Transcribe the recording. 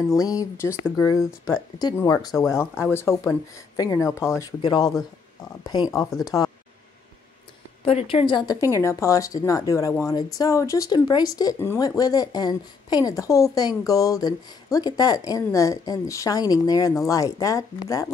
And leave just the grooves, but it didn't work so well. I was hoping fingernail polish would get all the paint off of the top. But it turns out the fingernail polish did not do what I wanted, so just embraced it and went with it and painted the whole thing gold. And look at that in the shining there in the light. That